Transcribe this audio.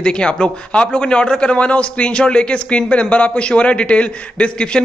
देखें आप लोगों ने ऑर्डर करवाना हो स्क्रीनशॉट लेके स्क्रीन पे नंबर आपको शो है, डिटेल डिस्क्रिप्शन।